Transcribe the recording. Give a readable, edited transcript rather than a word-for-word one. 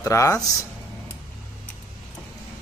Trás.